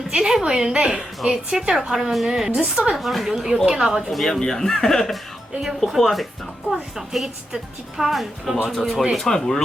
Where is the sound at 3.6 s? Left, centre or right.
Centre.